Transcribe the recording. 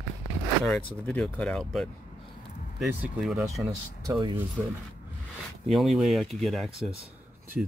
Alright, so the video cut out, but basically what I was trying to tell you is that the only way I could get access to